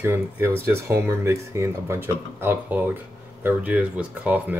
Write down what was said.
It was just Homer mixing a bunch of alcoholic beverages with cough medicine.